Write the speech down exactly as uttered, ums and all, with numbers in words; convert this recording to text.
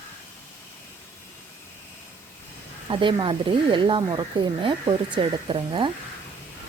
அதே மாதிரி எல்லா முறுக்கையுமே பொரித்து எடுத்துருங்க.